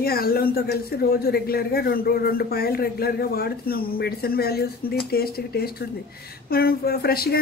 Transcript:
అల్లంతో కలిసి రోజు రెగ్యులర్గా రెండు పాయలు రెగ్యులర్గా వాడుతున్నాము. మెడిసిన్ వాల్యూస్ ఉంది, టేస్ట్కి టేస్ట్ ఉంది. మనం ఫ్రెష్గా.